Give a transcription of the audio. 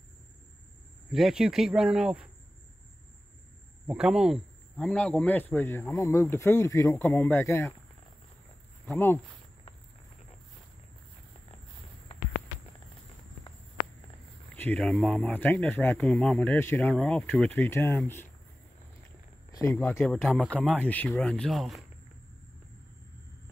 Is that you keep running off? Well, come on. I'm not going to mess with you. I'm going to move the food if you don't come on back out. Come on. She done mama. I think that's raccoon mama there. She done her off 2 or 3 times. Seems like every time I come out here, she runs off.